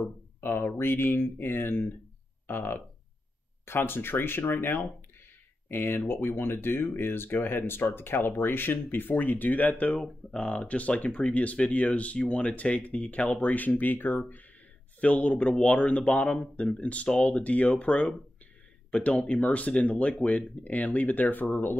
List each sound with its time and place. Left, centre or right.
0.0 s speech: left
15.0 s speech: left